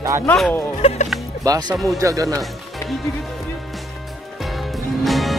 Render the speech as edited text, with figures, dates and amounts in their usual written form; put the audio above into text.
Kacau. Bahasamu jaga nak.